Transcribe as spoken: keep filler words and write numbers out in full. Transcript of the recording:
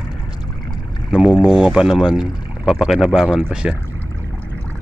Namumunga pa naman, papakinabangan pa siya.